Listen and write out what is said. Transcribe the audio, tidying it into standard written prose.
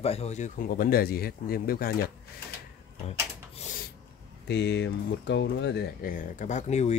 Vậy thôi chứ không có vấn đề gì hết, riêng bếp ga Nhật. Đấy. Thì một câu nữa để các bác lưu ý.